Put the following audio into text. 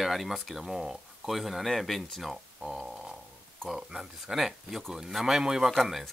がありますけども、こういうふうなね、ベンチのこうなんですかね、よく名前もわかんないんです。